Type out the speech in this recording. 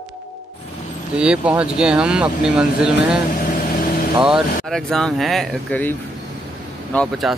तो ये पहुंच गए हम अपनी मंजिल में और हमारा एग्ज़ाम है करीब 9:50।